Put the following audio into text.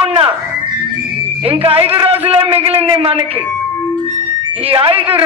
ఉన్నా ఇంకా 5 రోజులే మిగిలింది మనకి. ఈ 5